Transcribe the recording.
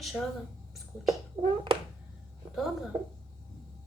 Чела скучно. Добре.